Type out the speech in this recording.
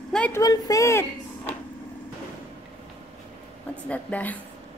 No, it will fit. What's that, Dad?